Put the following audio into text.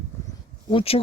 우측.